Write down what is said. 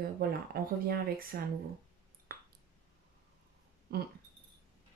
Voilà, on revient avec ça à nouveau.